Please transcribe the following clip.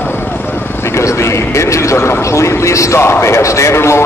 Because the engines are completely stock. They have standard low.